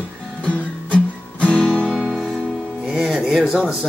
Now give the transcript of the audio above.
Yeah, the Arizona sun.